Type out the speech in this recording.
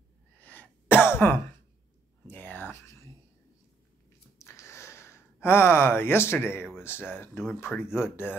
Yeah. Yesterday it was doing pretty good.